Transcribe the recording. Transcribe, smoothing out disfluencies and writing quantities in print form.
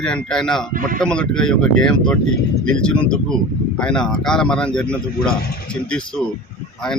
అంటే ఆయన మొట్టమొదటిగా ఈ యొక్క గేయంతో నిలిచినందుకు, ఆయన అకాల మరణం జరిగినందుకు కూడా చింతిస్తూ ఆయన.